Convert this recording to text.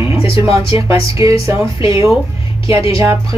C'est se mentir parce que c'est un fléau qui a déjà pris.